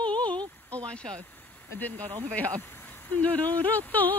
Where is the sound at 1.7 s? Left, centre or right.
Left.